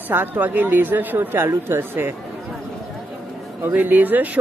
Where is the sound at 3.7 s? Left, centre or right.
Right.